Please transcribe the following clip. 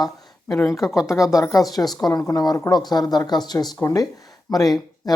మీరు ఇంకా కొత్తగా దరఖాస్తు చేసుకోవాలనుకునే వారు కూడా ఒకసారి దరఖాస్తు చేసుకోండి. మరి.